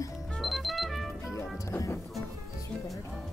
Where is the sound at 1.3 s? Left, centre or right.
Left.